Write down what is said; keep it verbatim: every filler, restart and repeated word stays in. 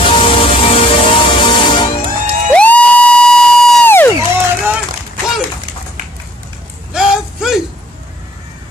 Left three.